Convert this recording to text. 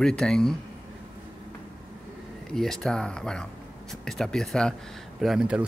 Britain. Y esta, bueno, esta pieza verdaderamente.